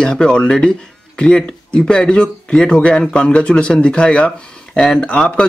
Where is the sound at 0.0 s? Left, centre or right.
Centre.